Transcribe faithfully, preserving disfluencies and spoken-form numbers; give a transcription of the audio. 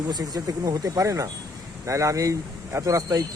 সেটা কোনো হতে পারে না, নাহলে আমি এই এত রাস্তায়।